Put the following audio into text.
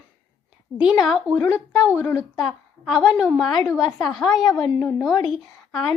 ದಿನ ಉರುಳುತ್ತಾ ಉರುಳುತ್ತಾ ಅವನು ಮಾಡುವ ಸಹಾಯವನ್ನು ನೋಡಿ.